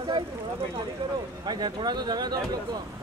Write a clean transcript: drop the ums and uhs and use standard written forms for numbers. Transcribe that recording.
भाई थोड़ा तो जगह दो हम लोग को।